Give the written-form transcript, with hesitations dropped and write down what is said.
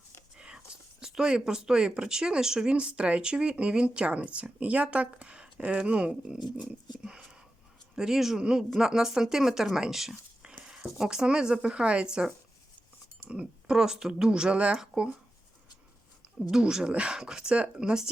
З тої простої причини, що він стрейчовий і він тянеться. І я так, ну, ріжу, ну, на сантиметр менше. Оксамит запихається просто дуже легко. Дуже легко. Це настільки.